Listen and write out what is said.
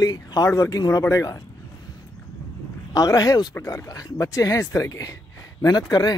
Hard working होना पड़ेगा। आगरा है उस प्रकार का, बच्चे हैं इस तरह के, मेहनत कर रहे हैं।